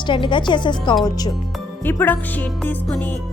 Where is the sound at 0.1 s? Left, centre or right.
Centre.